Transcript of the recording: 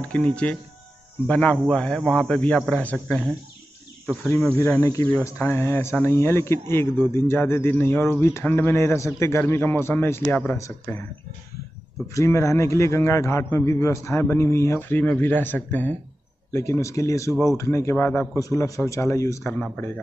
के नीचे बना हुआ है, वहाँ पे भी आप रह सकते हैं। तो फ्री में भी रहने की व्यवस्थाएं हैं, ऐसा नहीं है, लेकिन एक दो दिन, ज़्यादा दिन नहीं, और वो भी ठंड में नहीं रह सकते, गर्मी का मौसम है इसलिए आप रह सकते हैं। तो फ्री में रहने के लिए गंगा घाट में भी व्यवस्थाएं बनी हुई हैं, फ्री में भी रह सकते हैं, लेकिन उसके लिए सुबह उठने के बाद आपको सुलभ शौचालय यूज़ करना पड़ेगा।